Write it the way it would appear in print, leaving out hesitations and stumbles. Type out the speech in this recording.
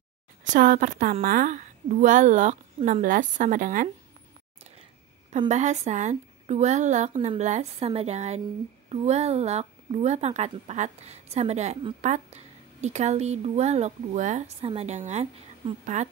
Soal pertama, 2 log 16 sama dengan pembahasan 2 log 16 sama dengan 2 log 2 pangkat 4 sama dengan 4 dikali 2 log 2 sama dengan 4.